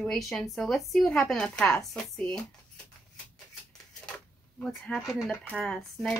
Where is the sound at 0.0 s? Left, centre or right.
Centre.